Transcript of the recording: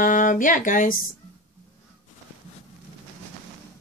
Yeah, guys.